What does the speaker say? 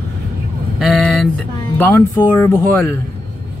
And bound for Bohol.